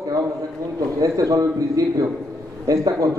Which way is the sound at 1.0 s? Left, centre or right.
Right.